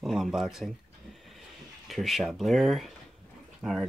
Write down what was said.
Little unboxing. Kershaw Blair. Our